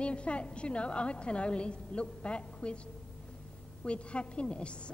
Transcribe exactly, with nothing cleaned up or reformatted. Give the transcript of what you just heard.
In fact, you know, I can only look back with, with happiness.